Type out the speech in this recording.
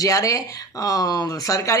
જ્યારે સરકારી.